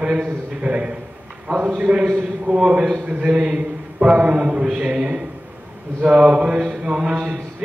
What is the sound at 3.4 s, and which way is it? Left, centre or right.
A man's voice, centre.